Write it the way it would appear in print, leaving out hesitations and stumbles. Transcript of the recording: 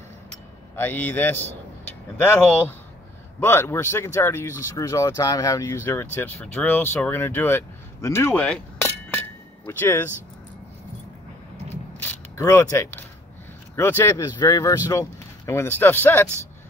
i.e. this and that hole. But we're sick and tired of using screws all the time and having to use different tips for drills, so we're going to do it the new way, which is Gorilla Tape. Gorilla Tape is very versatile, and when the stuff sets,